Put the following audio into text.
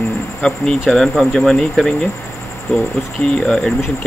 अपनी चालान फॉर्म जमा नहीं करेंगे तो उसकी एडमिशन।